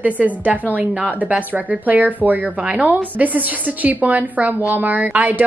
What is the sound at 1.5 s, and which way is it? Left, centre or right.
A woman's voice, right.